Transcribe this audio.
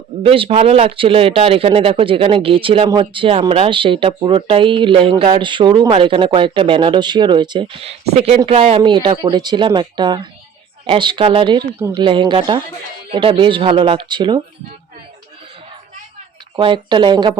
বেশ ভালো লাগছিল এটা। আর এখানে দেখো যেখানে গেছিলাম হচ্ছে আমরা, সেইটা পুরোটাই লেহেঙ্গার শোরুম, আর এখানে কয়েকটা বেনারসিও রয়েছে। সেকেন্ড ট্রাই আমি এটা করেছিলাম, একটা অ্যাশ কালারের লেহেঙ্গাটা, এটা বেশ ভালো লাগছিল। কয়েকটা লেহেঙ্গা।